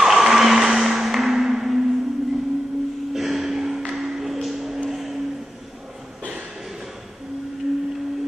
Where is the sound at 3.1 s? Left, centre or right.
Centre.